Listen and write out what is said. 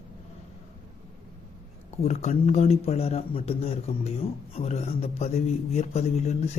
ஒரு கண்காணிப்பாளராக மட்டும்தான் இருக்க முடியும். அவர் அந்த பதவி உயர் பதவியிலேருந்து.